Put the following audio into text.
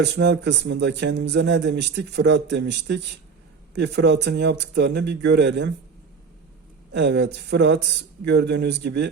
Personel kısmında kendimize ne demiştik? Fırat demiştik. Bir Fırat'ın yaptıklarını bir görelim. Evet, Fırat gördüğünüz gibi.